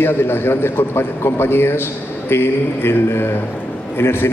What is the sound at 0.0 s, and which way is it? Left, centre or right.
A man's voice, left.